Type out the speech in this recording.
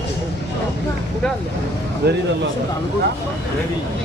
कुठे आणलं? घरी. घरी.